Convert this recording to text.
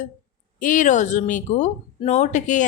ఈరోజు మీకు నోటికి.